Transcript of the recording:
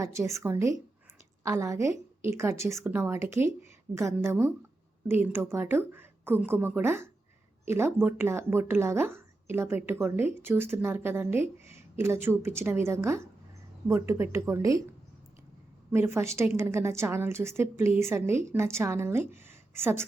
Cut చేసుకోండి. అలాగే ఈ కట్ చేసుకున్న వాటికి గంధము, దీంతోపాటు కుంకుమ కూడా ఇలా బొట్టులాగా ఇలా పెట్టుకోండి. చూస్తున్నారు కదండి, ఇలా చూపించిన విధంగా బొట్టు పెట్టుకోండి. మీరు ఫస్ట్ టైం కనుక నా ఛానల్ చూస్తే ప్లీజ్ అండి, నా ఛానల్ని సబ్స్క్రైబ్.